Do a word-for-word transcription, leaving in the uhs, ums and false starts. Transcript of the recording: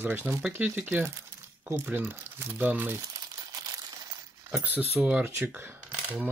Прозрачном пакетике куплен данный аксессуарчик в